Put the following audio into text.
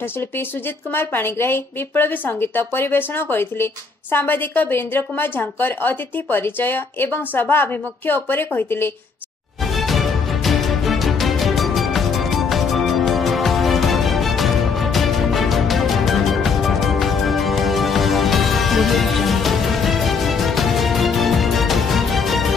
କଣ୍ଠଶିଳ୍ପୀ ସୁଜିତ କୁମାର ପାଣିଗ୍ରାହୀ ବିପ୍ଳବୀ ସଙ୍ଗୀତ ପରିବେଷଣ କରିଥିଲେ। ସାମ୍ବାଦିକ ବୀରେନ୍ଦ୍ର କୁମାର ଝାଙ୍କର ଅତିଥି ପରିଚୟ ଏବଂ ସଭା ଆଭିମୁଖ୍ୟ ଉପରେ କହିଥିଲେ।